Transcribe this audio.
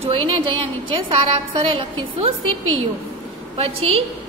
જોઈને જ અહીંયા નીચે સારા અક્ષરે લખીશું સીપીયુ. પછી.